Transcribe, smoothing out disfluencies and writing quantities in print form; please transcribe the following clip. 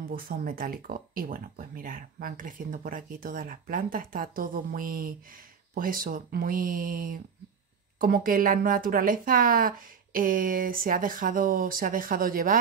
Buzón metálico. Y bueno, pues mirar, van creciendo por aquí todas las plantas, está todo muy, pues eso, muy como que la naturaleza se ha dejado llevar.